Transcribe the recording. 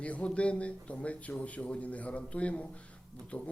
Години, то ми цього сьогодні не гарантуємо, бо тому.